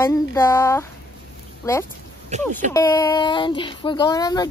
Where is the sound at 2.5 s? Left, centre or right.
Right.